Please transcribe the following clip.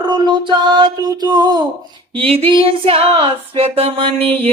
చాచుచు ఇది శాశ్వతమని.